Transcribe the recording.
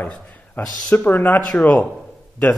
A supernatural,